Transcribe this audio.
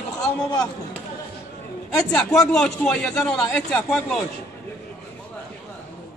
Алма бахта. Эццехь ког лоцуш тоха езара хьуна, эццехь ког лоцуш.